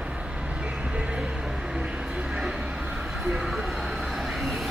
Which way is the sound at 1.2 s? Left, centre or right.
Centre.